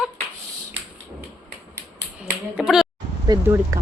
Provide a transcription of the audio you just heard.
ఇప్పుడు పెద్దోడి.